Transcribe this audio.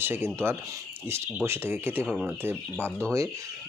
সে কিন্তু আর বসে থেকে খেতে পারবে না, বাধ্য হয়ে।